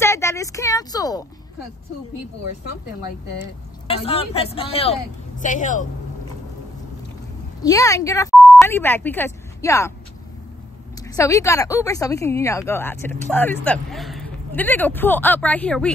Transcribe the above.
Said that it's canceled. Because two people or something like that. Press help. Say help. Yeah, and get our money back because, yeah. So we got an Uber so we can, you know, go out to the club and stuff. The nigga pull up right here. We